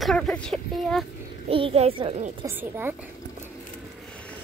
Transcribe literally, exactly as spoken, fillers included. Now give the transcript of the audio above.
Garbage area. You guys don't need to see that.